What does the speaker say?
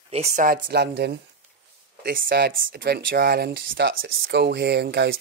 This side's London. This side's Adventure Island. Starts at school here and goes